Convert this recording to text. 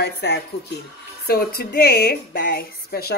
Style Cooking. So today, by special